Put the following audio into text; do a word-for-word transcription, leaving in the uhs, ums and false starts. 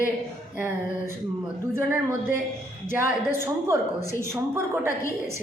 দুজনের মধ্যে যা এদের সম্পর্ক, সেই সম্পর্কটা কি।